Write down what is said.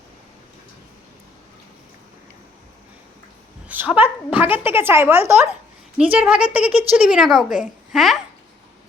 সবার ভাগের থেকে চাই বল, তোর নিজের ভাগের থেকে কিচ্ছু দিবি না কাউকে, হ্যাঁ?